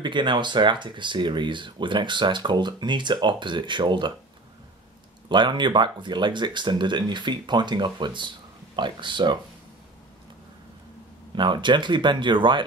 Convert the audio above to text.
Begin our sciatica series with an exercise called knee to opposite shoulder. Lie on your back with your legs extended and your feet pointing upwards, like so. Now gently bend your right